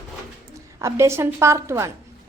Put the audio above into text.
Updation part 1.